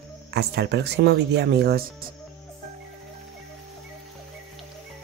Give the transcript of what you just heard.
Hasta el próximo vídeo, amigos.